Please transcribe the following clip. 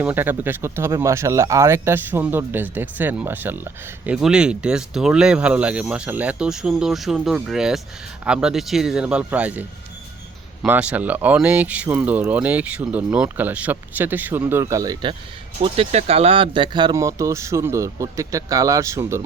টাকা বিকাশ করতে হবে। মাশাআল্লাহ, আর একটা সুন্দর ড্রেস দেখছেন মাশাআল্লাহ, এগুলি ড্রেস ধরলেই ভালো লাগে মাশাআল্লাহ। এত সুন্দর সুন্দর ড্রেস আমরা দিচ্ছি রিজনেবল প্রাইসে মাশাআল্লাহ। অনেক সুন্দর, অনেক সুন্দর নোট কালার, সবচেয়ে সুন্দর কালার এটা। প্রত্যেকটা কালার দেখার মতো সুন্দর, প্রত্যেকটা কালার সুন্দর।